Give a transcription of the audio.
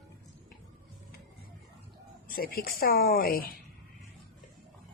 ใส่พริกซอย